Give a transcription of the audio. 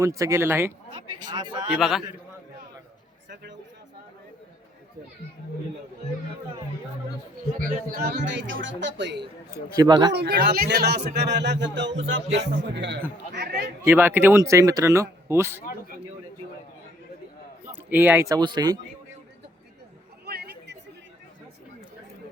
उंच गेलेला आहे. हे बघा. हे बघा. आपल्याला असं करायला लागत तर ऊस आपल्या. हे बघा किती उंच आहे मित्रांनो ऊस. AIचा ऊस आहे.